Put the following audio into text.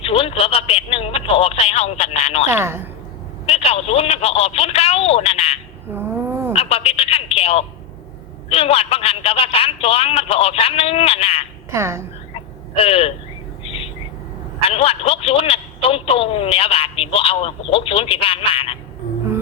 0 เผื่อว่า 81 มันพอออกใส่เฮาจั่งซั้นน่ะน้อย ค่ะ คือ 90 มันพอออก 09 นั่นน่ะ อ๋อ เอาไปเป็นตะขั้นแขว คืองวดบางหันก็ว่า 32 มันพอออก 31 นั่นน่ะ ค่ะ เออ อันงวด 60 น่ะตรงๆ เนี่ยบาดนี่บ่เอา 60 ที่ผ่านมาน่ะ อื